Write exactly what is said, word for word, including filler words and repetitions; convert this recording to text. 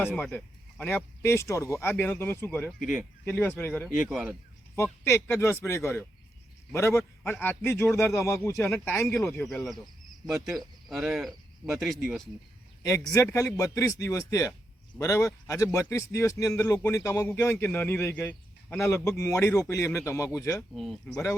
માટે અને આ પેસ્ટ ઓર્ગો, આ બેનો તમે શું કર્યો? સ્પ્રે. કેટલી વાર સ્પ્રે કર્યો? એક વાર જ. ફક્ત એક જ વાર સ્પ્રે કર્યો, બરાબર? અને આટલી જોરદાર તમાકુ છે અને ટાઈમ કેટલો થયો પહેલા તો? બત અરે બત્રીસ દિવસ. એક્ઝેક્ટ ખાલી બત્રીસ દિવસ થયા, બરાબર? આજે બત્રીસ દિવસની અંદર લોકોની તમાકુ કહેવાય ને કે નાની રહી ગઈ અને આ લગભગ મોડી રોપેલી એમને તમાકુ છે. હમ. બરાબર.